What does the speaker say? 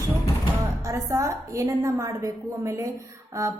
ಅರಸ ಏನನ್ನ ಮಾಡಬೇಕು, ಆಮೇಲೆ.